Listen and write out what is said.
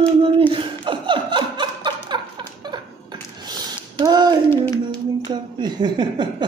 Ai, meu Deus, nunca vi.